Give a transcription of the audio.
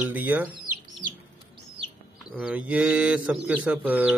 दिया। ये सबके सब।